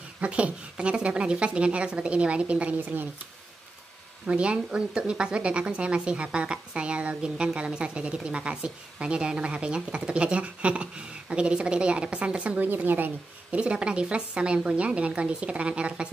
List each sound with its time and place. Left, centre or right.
0.2 s a woman's voice: centre
4.3 s a woman's voice: centre
13.6 s a woman's voice: centre